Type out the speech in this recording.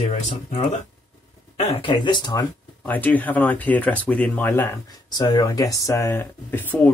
Something or other. Okay, this time I do have an IP address within my LAN, so I guess before